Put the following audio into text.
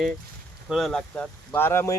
फळं लागतात 12 महिने.